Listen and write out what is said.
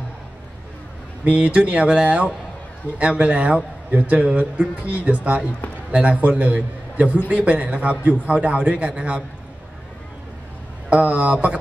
มีจูเนียร์ไปแล้ว มีแอมไปแล้ว เดี๋ยวเจอรุ่นพี่เดอะสตาร์อีกหลาย ๆ คนเลย อย่าเพิ่งรีบไปไหนนะครับ อยู่เข้าดาวด้วยกันนะครับ ปก